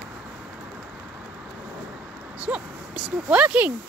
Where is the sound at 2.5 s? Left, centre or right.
Right.